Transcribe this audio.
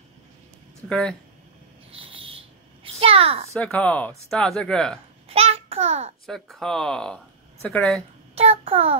这个嘞？ Star。 Circle star 这个。 Circle。 Circle 这个嘞？ Circle。